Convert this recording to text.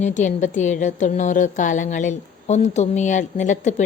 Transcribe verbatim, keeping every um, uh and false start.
അഞ്ഞൂറ്റി എൺപത്തിയേഴ് തൊണ്ണൂറ് കാലങ്ങളിൽ ഒന്ന് തുമ്മിയാൽ നിലത്ത്.